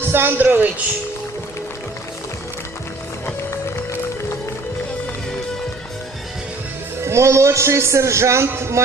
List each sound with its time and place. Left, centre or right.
0.1 s a man's voice: right
7.0 s a man's voice: right